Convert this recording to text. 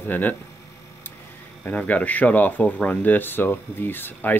In it. And I've got a shut off over on this, so these